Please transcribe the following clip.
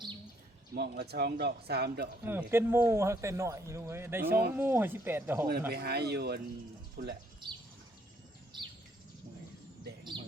หม่องละสองดอกสามดอก เออ เป็นหมู่ฮักแต่น้อยลูกเอ้ย ได้สองหมู่ให้ 18 ดอก มื้อนั้นไปหาอยู่อันพุ้นแหละ ห้วยแดง ห้วย